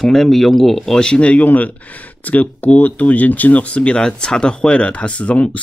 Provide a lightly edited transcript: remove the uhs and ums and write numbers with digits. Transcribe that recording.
从来没用过，我现在用了这个锅都已经金属丝被它擦得坏了，它始终。